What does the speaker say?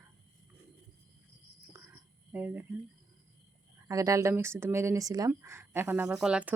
এই দেখেন, আগে ডালটা মিক্সিতে মেরে নিয়েছিলাম, এখন আবার কলার।